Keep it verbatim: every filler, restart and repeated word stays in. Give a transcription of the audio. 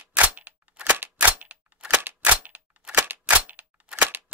(no speech)